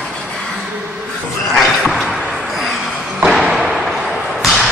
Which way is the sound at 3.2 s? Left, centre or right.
Centre.